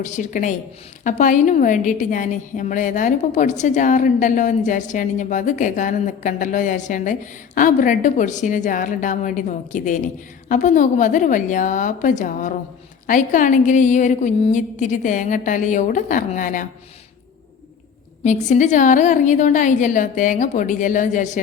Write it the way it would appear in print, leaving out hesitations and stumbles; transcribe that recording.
പൊടിച്ചെടുക്കണേ. അപ്പോൾ അതിനും വേണ്ടിയിട്ട് നമ്മൾ ഏതായാലും ഇപ്പോൾ പൊടിച്ച ജാറുണ്ടല്ലോ എന്ന് വിചാരിച്ചാണ് ഇനിയിപ്പോൾ അത് കേൾക്കാനും നിൽക്കണ്ടല്ലോ വിചാരിച്ചാണ്ട് ആ ബ്രെഡ് പൊടിച്ചതിനെ ജാറിലിടാൻ വേണ്ടി നോക്കിയതേനി. അപ്പോൾ നോക്കുമ്പോൾ അതൊരു വല്യാപ്പ ജാറും. അതിക്കാണെങ്കിൽ ഈ ഒരു കുഞ്ഞിത്തിരി തേങ്ങ ഇട്ടാൽ എവിടെ കറങ്ങാനാ? മിക്സിന്റെ ജാറ് കറങ്ങിയതുകൊണ്ടായില്ലല്ലോ, തേങ്ങ പൊടിയില്ലല്ലോ എന്ന് വിചാരിച്ചു.